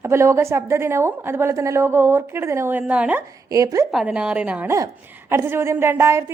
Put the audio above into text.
അപ്പോൾ ലോക ശബ്ദ ദിനവും അതുപോലെ തന്നെ ലോക ഓർക്കിഡ് ദിനവും എന്നാണ്? ഏപ്രിൽ 16-നാണ്. അടുത്ത ചോദ്യം, 2000.